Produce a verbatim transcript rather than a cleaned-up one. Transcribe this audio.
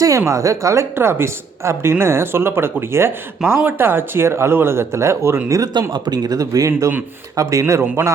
நிச்சயமாக collector office அப்படின்னு சொல்லப்படக்கூடிய மாவட்ட ஆட்சியர் அலுவலகத்தில் ஒரு நிறுத்தம் அப்படிங்கிறது வேண்டும் அப்படின்னு ரொம்ப நாள்.